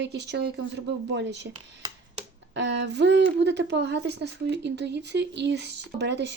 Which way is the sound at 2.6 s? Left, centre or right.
Right.